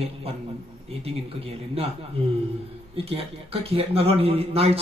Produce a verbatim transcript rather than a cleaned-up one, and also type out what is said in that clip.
Pan i dingin ka gelin na. I ki ka ki na lon hi nai.